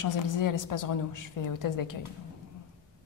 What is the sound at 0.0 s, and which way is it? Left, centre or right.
A woman's voice, left.